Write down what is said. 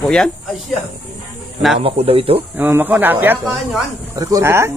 Po yan? Ay siya. Na. Mama ko daw ito. Mama ko, naakyat. Kain yan. Aray ko, aray ko. Ha?